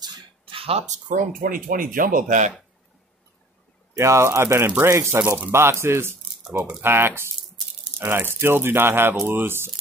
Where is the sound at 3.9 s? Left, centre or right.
Right.